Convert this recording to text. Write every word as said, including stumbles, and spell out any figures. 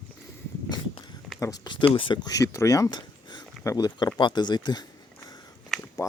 Розпустилися кущі троянд. Треба буде в Карпати зайти. В Карпати.